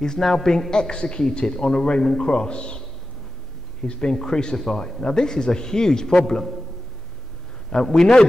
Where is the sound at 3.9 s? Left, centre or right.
Left.